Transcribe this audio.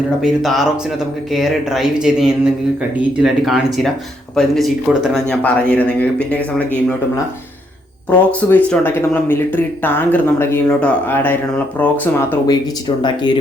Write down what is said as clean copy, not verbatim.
അപ്പോൾ ഈ ഒരു താറോക്സിനകത്ത് നമുക്ക് കയറി ഡ്രൈവ് ചെയ്ത് ഞാൻ നിങ്ങൾക്ക് ഡീറ്റെയിൽ ആയിട്ട് കാണിച്ചു തരാം. അപ്പോൾ ഇതിന്റെ ചീറ്റ് കോഡ് എത്രയാണ് ഞാൻ പറഞ്ഞുതരാം നിങ്ങൾക്ക്. പിന്നെ നമ്മളെ ഗെയിമിലോട്ട് നമ്മളെ പ്രോക്സ് ഉപയോഗിച്ചിട്ടുണ്ടാക്കിയ നമ്മളെ മിലിറ്ററി ടാങ്കർ നമ്മുടെ ഗെയിമിലോട്ട് ആഡ് ആയിട്ടുണ്ട്. നമ്മളെ പ്രോക്സ് മാത്രം ഉപയോഗിച്ചിട്ടുണ്ടാക്കിയ ഒരു